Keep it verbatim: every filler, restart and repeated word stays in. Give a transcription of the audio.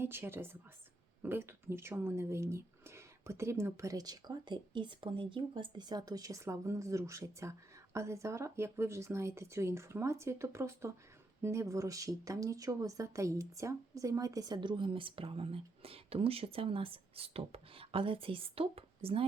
Через вас. Ви тут ні в чому не винні. Потрібно перечекати, і з понеділка, з десятого числа, воно зрушиться. Але зараз, як ви вже знаєте цю інформацію, то просто не ворушіть там нічого, затаїться, займайтеся другими справами. Тому що це у нас стоп. Але цей стоп, знаєте,